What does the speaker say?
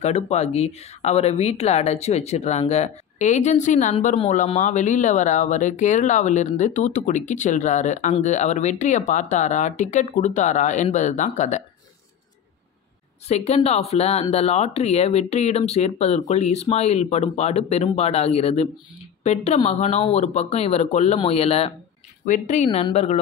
கடுப்பாகி அவரை வீட்டில் அடைச்சி வச்சிடுறாங்க. ஏஜென்சி நண்பர் மூலமாக வெளியில் வர அவர் கேரளாவிலிருந்து தூத்துக்குடிக்கு செல்கிறாரு. அங்கு அவர் வெற்றியை பார்த்தாரா, டிக்கெட் கொடுத்தாரா என்பது தான் கதை. செகண்ட் ஹாஃபில் அந்த லாட்ரியை வெற்றியிடம் சேர்ப்பதற்குள் இஸ்மாயில் படும் பாடு பெரும்பாடாகிறது. பெற்ற மகனோ ஒரு பக்கம் இவரை கொல்ல முயல, வெற்றியின் நண்பர்களோ.